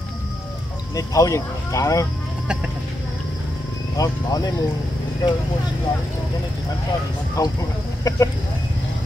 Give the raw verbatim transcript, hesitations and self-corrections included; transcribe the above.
Này thâu gì cả. Ờ, bỏ này mua cái mua xí lại cái này chỉ bán cho thì bán không.